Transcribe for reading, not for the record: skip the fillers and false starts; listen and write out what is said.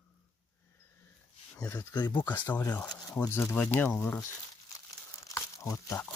Этот грибок оставлял. Вот за 2 дня он вырос. Вот так.